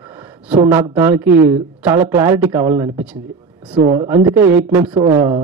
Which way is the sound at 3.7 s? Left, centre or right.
Right.